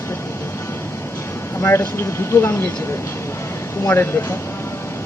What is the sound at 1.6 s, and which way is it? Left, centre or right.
Speech, left.